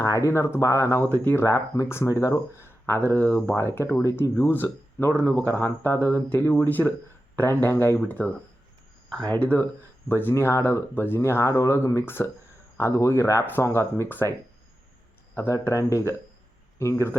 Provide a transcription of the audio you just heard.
ಹಾಡಿನ ಅರ್ಥ ಭಾಳ ಅನಾಹುತೈತಿ. ರ್ಯಾಪ್ ಮಿಕ್ಸ್ ಮಾಡಿದಾರು, ಆದ್ರೆ ಭಾಳ ಕೆಟ್ಟ ಹೊಡೈತಿ ವ್ಯೂಸ್. ನೋಡ್ರಿ ನೀವು ಬೇಕಾರೆ ಅಂಥದ್ದು ತಲೆ ಓಡಿಸಿದ್ರೆ ಟ್ರೆಂಡ್ ಹೆಂಗಾಗಿ ಬಿಡ್ತದೆ. ಹಾಡಿದ ಭಜನೆ ಹಾಡೋದು, ಭಜನೆ ಹಾಡೊಳಗೆ ಮಿಕ್ಸ್, ಅದು ಹೋಗಿ ರ್ಯಾಪ್ ಸಾಂಗ್ ಆತು ಮಿಕ್ಸ್ ಆಗಿ, ಅದ ಟ್ರೆಂಡ್ ಈಗ ಹಿಂಗಿರ್ತೈತಿ.